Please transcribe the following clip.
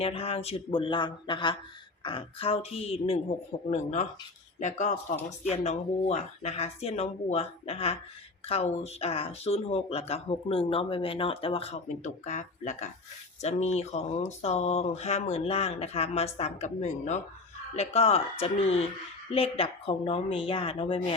นวทางชุดบนล่างนะคะ เข้าที่ 1661 เนาะแล้วก็ของเซียนน้องบัวนะคะเซียนน้องบัวนะคะ เข้า06แล้วก็61เนาะแม่ๆเนาะแต่ว่าเขาเป็นตกกราฟแล้วก็จะมีของซอง50,000ล่างนะคะ มา3กับ1เนาะแล้วก็จะมีเลขดับของน้องเมย่าเนาะแม่ๆ